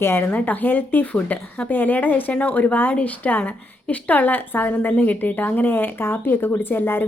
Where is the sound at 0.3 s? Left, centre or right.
Left.